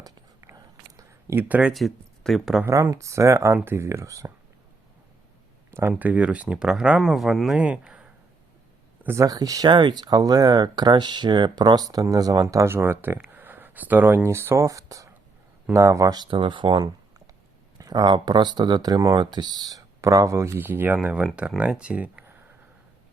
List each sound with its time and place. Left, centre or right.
1.3 s speech: right
1.7 s speech: centre
2.9 s speech: right
6.0 s speech: centre
9.0 s speech: right
9.7 s speech: right
14.3 s speech: right
16.1 s speech: right
17.7 s speech: right
20.6 s speech: right